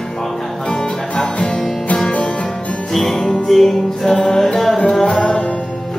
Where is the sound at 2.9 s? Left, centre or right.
Centre.